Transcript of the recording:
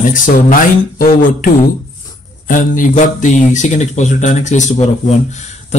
X. So 9 over 2, and you got the secant x positive tan x raised to the power of 1.